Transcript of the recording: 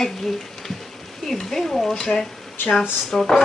I wyłożę ciasto do